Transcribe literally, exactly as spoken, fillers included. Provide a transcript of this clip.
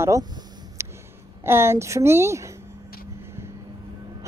And for me,